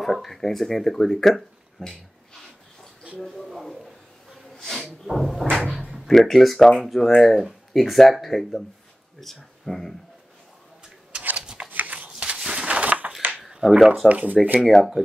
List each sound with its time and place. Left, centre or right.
0.0 s speech: centre
3.2 s speech: centre
5.1 s speech: centre
11.6 s shuffling cards: right
11.9 s a sound: right
13.4 s a sound: centre
14.0 s speech: right